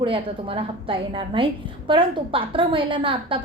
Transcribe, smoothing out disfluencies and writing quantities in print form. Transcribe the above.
पुढे आता तुम्हाला हप्ता येणार नाही. परंतु पात्र महिलांना आत्ता.